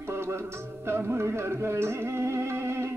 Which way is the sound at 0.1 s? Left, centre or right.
Right.